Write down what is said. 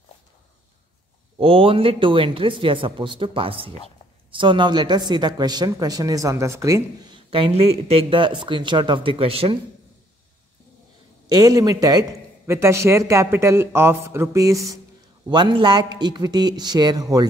Only two entries we are supposed to pass here. So now let us see the question. Question is on the screen. Kindly take the screenshot of the question. A Limited with a share capital of rupees 1 lakh equity shareholder.